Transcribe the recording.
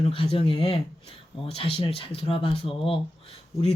가정에 자신을 잘 돌아봐서 우리.